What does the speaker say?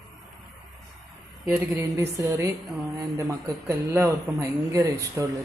ഈ ഒരു green peas കറി എന്റെ മക്കൾക്ക് എല്ലാവർക്കും ഭയങ്കര ഇഷ്ടമുള്ള.